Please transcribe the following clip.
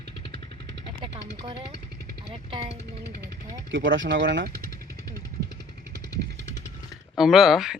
একটা কাম করে আর একটা নান ঘুরতে। কেউ পড়াশোনা করে না? আমরা।